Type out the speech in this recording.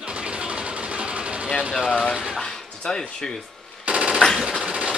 And, to tell you the truth,